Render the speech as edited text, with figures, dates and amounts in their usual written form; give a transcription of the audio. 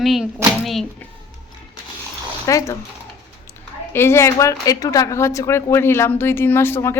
অনেক অনেক, তাই তো? এই যে একবার একটু টাকা খরচা করে করে নিলাম, 2-3 মাস তোমাকে।